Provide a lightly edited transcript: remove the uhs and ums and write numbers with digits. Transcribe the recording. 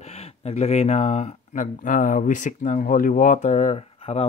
Naglagay na, wisik ng holy water around.